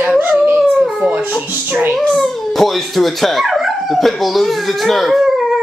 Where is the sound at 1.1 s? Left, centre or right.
Right.